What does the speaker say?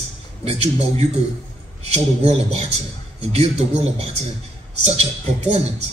That you know you could show the world of boxing and give the world of boxing such a performance.